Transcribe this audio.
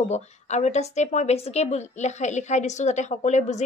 হ'ব। আৰু এটা ষ্টেপ মই বেছিকৈ লিখাই দিছোঁ যাতে সকলোৱে বুজি।